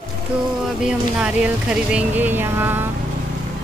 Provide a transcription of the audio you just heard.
तो अभी हम नारियल खरीदेंगे यहाँ।